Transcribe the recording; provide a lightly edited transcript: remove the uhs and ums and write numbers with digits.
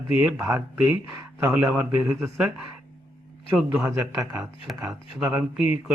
দিয়ে ভাগ দেই, তাহলে আমার বের হইতেছে 14,000 টাকা। সুতরাং পি।